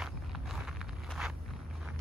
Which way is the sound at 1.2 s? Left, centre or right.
Centre.